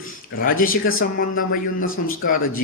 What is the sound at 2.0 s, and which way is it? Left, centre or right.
Speech, left.